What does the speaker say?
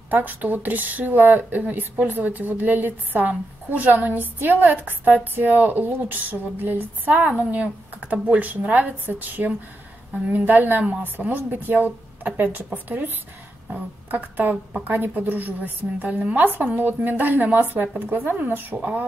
Так что вот решила использовать его для лица. Хуже оно не сделает, кстати, лучше вот для лица. Оно мне как-то больше нравится, чем миндальное масло. Может быть, я вот опять же повторюсь, как-то пока не подружилась с миндальным маслом. Но вот миндальное масло я под глаза наношу, а